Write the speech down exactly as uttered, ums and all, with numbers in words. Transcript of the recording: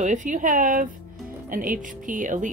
So if you have an H P Elite